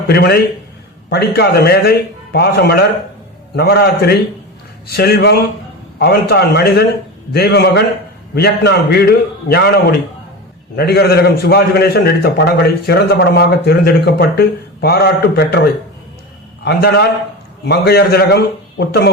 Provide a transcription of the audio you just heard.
பிரிவினை, படிக்காத மேதை, பாசமலர், நவராத்திரி, செல்வம், அவன்தான் மனிதன், தெய்வமகன், வியட்நாம் வீடு, ஞான ஒளி. நடிகர் திலகம் சிவாஜி கணேசன் நடித்த படங்களை சிறந்த படமாக தேர்ந்தெடுக்கப்பட்டு பாராட்டு பெற்றவை. அந்த நாள், மங்கையர் திலகம், உத்தம.